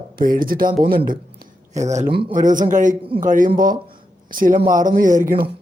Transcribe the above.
പേടിച്ചിട്ടാന്ന് തോന്നുന്നുണ്ട്. ഏതായാലും ഒരു ദിവസം കഴിയുമ്പോൾ ശീലം മാറുമെന്ന് വിചാരിക്കണം.